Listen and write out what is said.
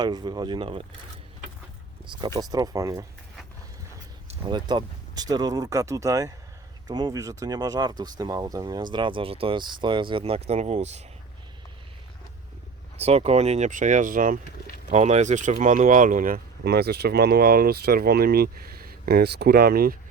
Już wychodzi nawet. To jest katastrofa, nie? Ale ta czterorurka tutaj, to mówi, że tu nie ma żartów z tym autem, nie? Zdradza, że to jest jednak ten wóz. Co koło niej nie przejeżdżam, a ona jest jeszcze w manualu, nie? Ona jest jeszcze w manualu z czerwonymi skórami.